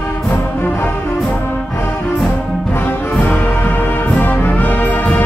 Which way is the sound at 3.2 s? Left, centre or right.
Left.